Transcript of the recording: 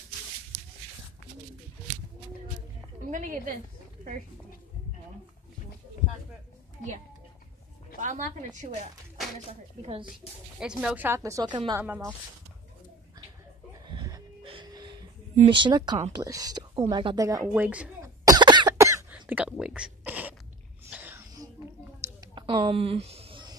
I'm gonna get this first. Chocolate. Yeah. But I'm not gonna chew it. I'm gonna suck it because it's milk chocolate, so it can melt in my mouth. Mission accomplished. Oh my god, they got wigs. They got wigs.